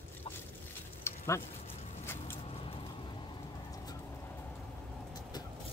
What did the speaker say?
Mạnh.